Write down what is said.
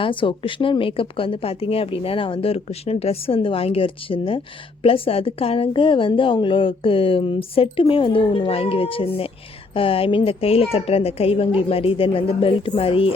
So கிருஷ்ணர் மேக்கப்புக்கு வந்து பார்த்திங்க அப்படின்னா நான் வந்து ஒரு கிருஷ்ணர் ட்ரெஸ் வந்து வாங்கி வச்சுருந்தேன். ப்ளஸ் அதுக்காக வந்து அவங்களுக்கு செட்டுமே வந்து ஒன்று வாங்கி வச்சுருந்தேன். ஐ மீன் இந்த கையில் கட்டுற அந்த கைவங்கி மாதிரி, தென் வந்து பெல்ட் மாதிரி.